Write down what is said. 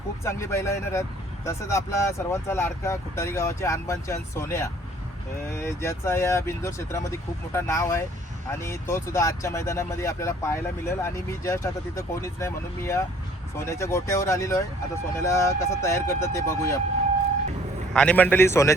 खूप चांगली बैला येणार आहेत. तसंच आपला सर्वांचा लाडका खुटारी गावाचे अनबानच्या सोन्या, ज्याचा या बिंजोर क्षेत्रामध्ये खूप मोठा नाव आहे आणि तो सुद्धा आजच्या मैदानामध्ये आपल्याला पाहायला मिळेल. आणि मी जस्ट आता तिथं कोणीच नाही म्हणून मी या सोन्याच्या गोट्यावर आलेलो आहे. आता सोन्याला कसं तयार करतात ते बघूया आपण. आणि मंडळी, सोन्याच्या